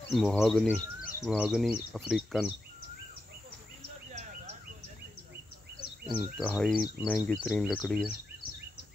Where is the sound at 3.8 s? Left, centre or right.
Right.